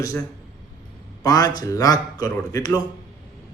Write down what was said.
છે? 5 લાખ કરોડ. કેટલો?